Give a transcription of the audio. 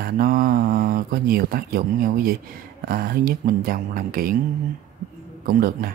Nó có nhiều tác dụng nha quý vị. Thứ nhất mình trồng làm kiểng cũng được nè.